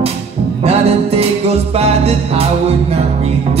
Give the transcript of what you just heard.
Not a day goes by that I would not redo.